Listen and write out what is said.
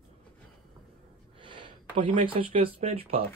But he makes such good spinach puffs.